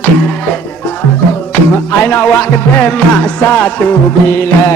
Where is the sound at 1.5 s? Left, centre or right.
Left.